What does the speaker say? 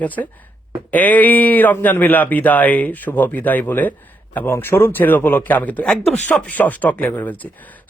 আছে, এই রমজান ভিলা বিদায়, শুভ বিদায় বলে এবং শোরুম ছেড়ে উপলক্ষে আমি কিন্তু একদম সব স্টক ক্লিয়ার করে ফেলছি।